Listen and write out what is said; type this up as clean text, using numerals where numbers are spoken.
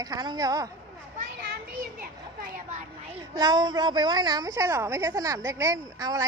คะน้องโย ว่ายน้ำได้ยินเสียงรถพยาบาลไหมหรือ เราไปว่ายน้ำไม่ใช่หรอ ไม่ใช่สนามเด็กเล่นเอาอะไร